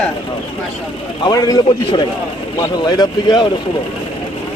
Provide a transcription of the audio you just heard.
আবার এটা নিলে 2500 টাকা। মাশাআল্লাহ, এটা আপনি ওটা ছোট।